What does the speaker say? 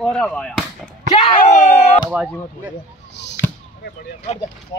और आवाज। आवाज मत।